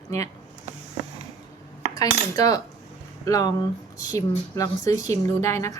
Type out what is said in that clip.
เนี่ย ใครเห็นก็ ลองชิมลองซื้อชิมดูได้นะคะ